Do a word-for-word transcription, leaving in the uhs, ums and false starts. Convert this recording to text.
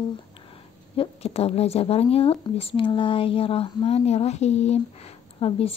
Yuk kita belajar bareng yuk. Bismillahirrahmanirrahim. Rabbi.